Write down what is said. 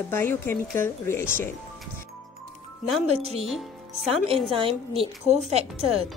Biochemical reaction. Number 3, some enzymes need cofactor.